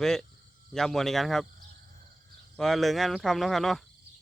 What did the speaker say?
ไปยามบัวในกันครับ ว่าเลิกงานมันค่ำเนาะครับเนาะ